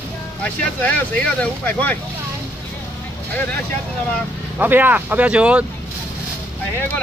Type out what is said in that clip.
啊，虾子还有谁要的？500块。还有等下虾子的吗？后壁，后壁一份。哎，过来。